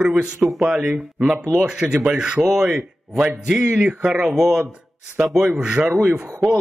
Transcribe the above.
Выступали на площади большой, водили хоровод, с тобой в жару и в холод.